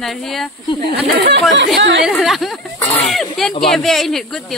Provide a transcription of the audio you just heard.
Hi. Ana support jing lang. 10K be in hit gut diu.